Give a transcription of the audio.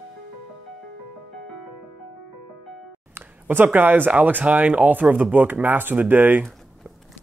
What's up, guys? Alex Heyne, author of the book Master the Day.